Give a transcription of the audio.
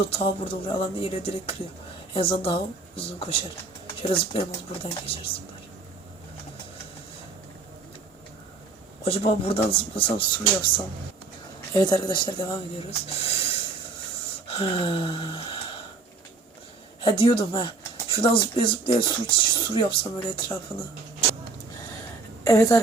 Ta burada oluyor. Alan yere direkt kırıyor. En azından daha uzun koşar. Şöyle zıplayamaz, buradan geçer zıplar. Acaba buradan zıplasam sur yapsam. Evet arkadaşlar, devam ediyoruz. Ha diyordum ha. Şuradan zıplaya zıplaya sur yapsam öyle etrafını. Evet.